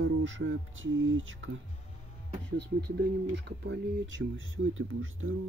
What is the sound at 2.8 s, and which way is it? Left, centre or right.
Speech, right.